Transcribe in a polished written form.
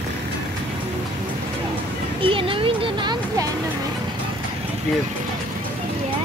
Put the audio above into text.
Iya, namin dyan aan siya namin. Kiev. Iya.